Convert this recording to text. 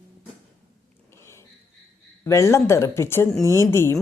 വെള്ളം തെറിപ്പിച്ച് നീന്തിയും.